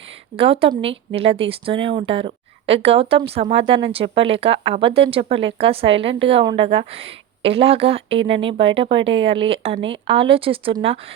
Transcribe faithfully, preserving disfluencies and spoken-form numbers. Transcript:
గౌతమ్ని నిలదీస్తూనే ఉంటారు. గౌతమ్ సమాధానం చెప్పలేక, అబద్ధం చెప్పలేక సైలెంట్గా ఉండగా ఎలాగా ఈయనని బయటపడేయాలి అని ఆలోచిస్తున్న.